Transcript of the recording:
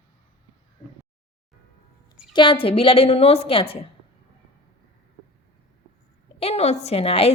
ક્યાં છે બિલાડીનું નોઝ? ક્યાં છે? એ નોઝ છે ને આઈઝ.